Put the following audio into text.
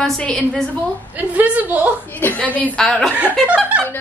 Want to say invisible? Invisible? That means, I don't know.